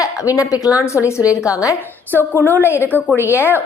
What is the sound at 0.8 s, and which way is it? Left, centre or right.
Speech, left.